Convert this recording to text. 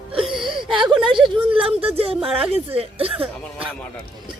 এখন এসে শুনলাম তো যে মারা গেছে। আমার মা মার্ডার।